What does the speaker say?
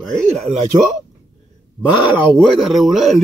Ahí, la echó. Mala, buena, regular.